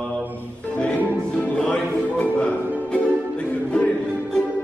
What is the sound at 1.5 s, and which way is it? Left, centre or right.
Music, centre.